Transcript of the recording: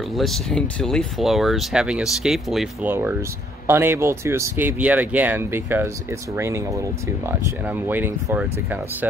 Listening to leaf blowers, having escaped leaf blowers, unable to escape yet again because it's raining a little too much, and I'm waiting for it to kind of settle.